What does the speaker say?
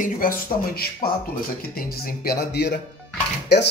Tem diversos tamanhos de espátulas, aqui tem desempenadeira. Essa